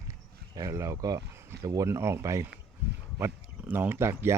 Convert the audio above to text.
แล้วเราก็จะวนออกไป วัดหนองตากยา